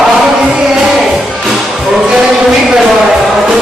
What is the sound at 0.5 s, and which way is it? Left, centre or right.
Music, centre.